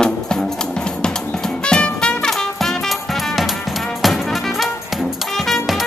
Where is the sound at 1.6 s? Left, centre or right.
Centre.